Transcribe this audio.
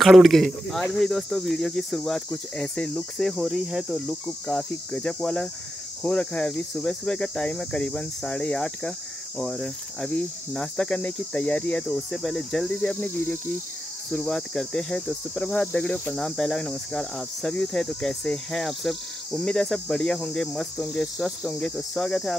खड़ उड़ गए। आज भाई दोस्तों वीडियो की शुरुआत कुछ ऐसे लुक से हो रही है, तो लुक काफ़ी गजब वाला हो रखा है। अभी सुबह सुबह का टाइम है, करीबन 8:30 का, और अभी नाश्ता करने की तैयारी है। तो उससे पहले जल्दी से अपनी वीडियो की शुरुआत करते हैं। तो सुप्रभात दगड़ियों, प्रणाम, पहला नमस्कार आप सभी थे। तो कैसे हैं आप सब? उम्मीद है सब बढ़िया होंगे, मस्त होंगे, स्वस्थ होंगे। तो स्वागत है।